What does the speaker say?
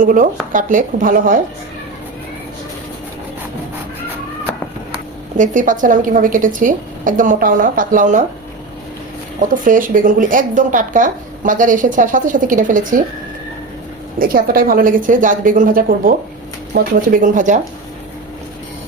বেগুনগুলো কাটলে খুব ভালো হয়। দেখতেই পাচ্ছেন আমি কিভাবে কেটেছি, একদম মোটাও না পাতলাও না। কত ফ্রেশ বেগুনগুলি, একদম টাটকা। বাজারে এসেছে আর সাথে সাথে কিনে ফেলেছি। দেখে এতটাই ভালো লেগেছে যে আজ বেগুন ভাজা করবো, মচমচে বেগুন ভাজা।